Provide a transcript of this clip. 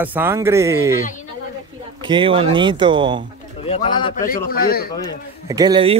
Sangre. Qué bonito. ¿Qué le dijo?